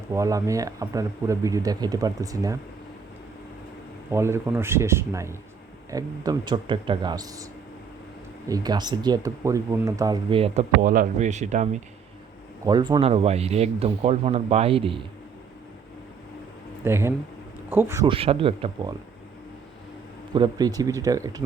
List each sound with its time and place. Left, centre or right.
0.1 s speech: centre
4.1 s speech: centre
8.4 s speech: centre
12.6 s speech: centre
16.8 s speech: centre
20.3 s speech: centre